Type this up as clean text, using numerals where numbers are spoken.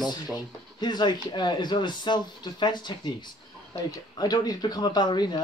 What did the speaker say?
Not strong. He's like, as well as self-defense techniques. Like, I don't need to become a ballerina.